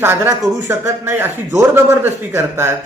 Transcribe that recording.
साजरा करू शकत नाही अशी जोर जबरदस्ती करतात.